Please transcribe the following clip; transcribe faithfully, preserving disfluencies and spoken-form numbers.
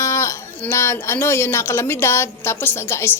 na ano, yung nakalamidad, tapos nag-ice.